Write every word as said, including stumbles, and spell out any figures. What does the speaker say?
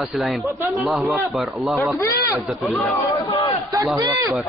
رأس العين. الله أكبر، الله أكبر، عزة لله، الله أكبر.